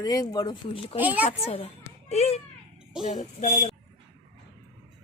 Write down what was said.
অনেক বড় ফুল, কই হাত সরা। এই, দাঁড়া, দাঁড়া, দাঁড়া।